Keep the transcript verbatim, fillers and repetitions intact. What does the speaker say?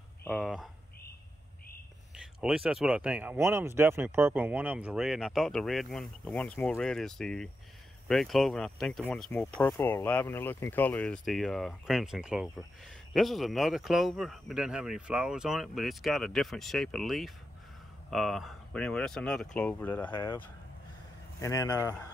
Uh, at least that's what I think. One of them's definitely purple and one of them's red. And I thought the red one, the one that's more red is the red clover. And I think the one that's more purple or lavender looking color is the uh, crimson clover. This is another clover. It doesn't have any flowers on it, but it's got a different shape of leaf. Uh, but anyway, that's another clover that I have. And then uh,